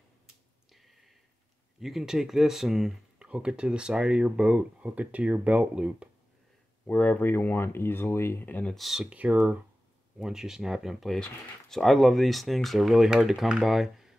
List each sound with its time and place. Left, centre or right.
0.7 s a sound: centre
1.8 s speech: centre
3.3 s speech: right
6.9 s speech: left
7.2 s speech: left
8.7 s speech: centre
9.1 s speech: right
10.1 s speech: centre